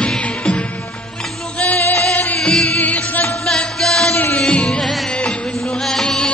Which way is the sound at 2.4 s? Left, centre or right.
Centre.